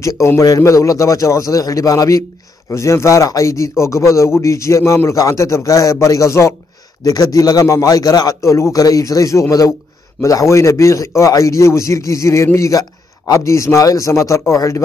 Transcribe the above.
Oo mareer madow la daba jabacsaday xildhibaan Abiib Xuseen Faarax Caydiid oo gobada ugu dhiijiyey maamulka cantatabka ah ee bariga Sool. Dekadii laga mamacay Garacad oo lagu kala iibsaday suuq madow. Madaxweyne Biixi oo caydhiyey wasiirkiisii reer miyiga Cabdi Ismaaciil Samatar oo xildhibaan.